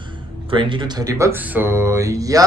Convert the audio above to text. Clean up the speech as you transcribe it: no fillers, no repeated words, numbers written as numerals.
20 to 30 bucks. So yeah.